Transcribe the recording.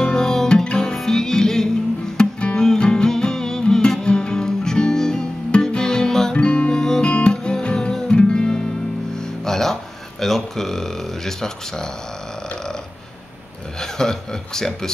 All my feeling. You be my lover. Voilà. Et donc, j'espère que c'est un peu.